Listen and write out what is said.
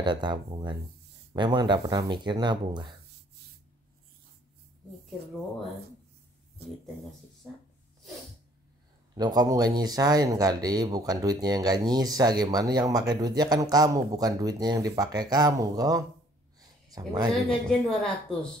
Ada tabungan. Memang nggak pernah mikir nabung nggak? Mikir doang, duitnya nggak sisa. Lo kamu nggak nyisain kali, bukan duitnya yang nggak nyisa. Gimana yang pakai duitnya kan kamu, bukan duitnya yang dipakai kamu kok. Sama aja Ya misalnya gajian 200.